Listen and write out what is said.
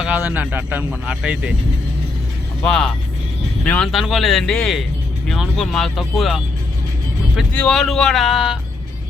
కాదండి అంట. అట్ట అనుకున్నా. అట్టయితే అబ్బా మేమంత అనుకోలేదండి, మేము మాకు తక్కువ. ఇప్పుడు ప్రతి వాళ్ళు కూడా.